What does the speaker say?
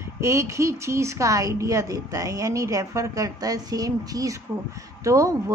एक ही चीज़ का आइडिया देता है, यानी रेफ़र करता है सेम चीज़ को, तो।